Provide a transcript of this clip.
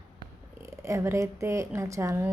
ఎవరైతే నా ఛానల్.